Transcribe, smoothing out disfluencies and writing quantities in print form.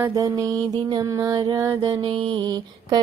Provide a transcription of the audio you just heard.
ஆராதனை தினம் ஆராதனை.